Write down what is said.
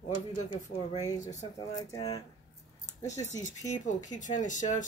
Or if you're looking for a raise or something like that. It's just these people keep trying to shove.